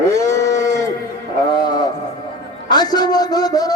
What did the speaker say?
এই হ্যাঁ। আসো বন্ধু ধরো।